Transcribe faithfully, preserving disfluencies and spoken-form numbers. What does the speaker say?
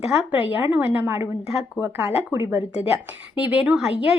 ಪ್ರಯಾಣವನ್ನು ಮಾಡುವಂತಹ ಕಾಲ ಕೂಡಿ ಬರುತ್ತದೆ. ನೀವೇನು ಹೈಯರ್.